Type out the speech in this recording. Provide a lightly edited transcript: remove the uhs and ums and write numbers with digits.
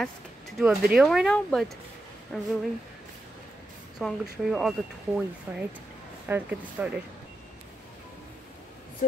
To do a video right now, but I really, so I'm gonna show you all the toys, right? Let's get this started. So